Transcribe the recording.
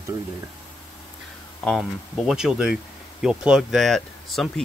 Through there. But what you'll do, you'll plug that. Some